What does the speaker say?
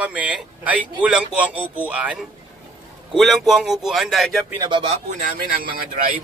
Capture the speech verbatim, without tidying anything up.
Kami ay kulang po ang upuan. Kulang po ang upuan dahil dyan pinababa po namin ang mga driver.